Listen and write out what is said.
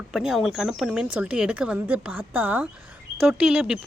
பண்ணி அவங்களுக்கு அனுப்பணுமேன்னு சொல்லிட்டு எடுக்க வந்து பார்த்தா தொட்டியில் இப்படி.